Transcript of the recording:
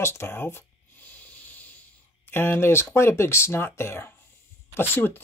Valve. And there's quite a big snot there. Let's see what